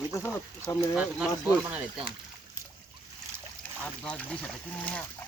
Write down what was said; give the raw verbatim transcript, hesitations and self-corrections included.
সামনে মাছ বড় বানাই দিতাম আর দশ বিশ হাজার কিনে।